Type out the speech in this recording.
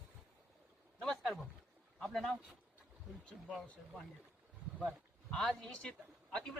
नमस्कार भाऊ, आपलं नाव? फुलचंद बाळासाहेब वांगे. बरं, आज ही शेत अतिवृष्टी.